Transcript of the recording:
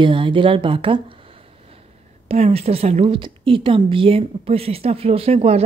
De la albahaca para nuestra salud, y también pues esta flor se guarda.